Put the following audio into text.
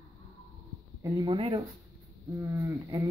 El limonero, en